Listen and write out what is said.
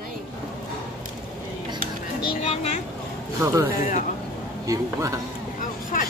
กินแล้วนะ เอาเลย หิวมาก เอาขาด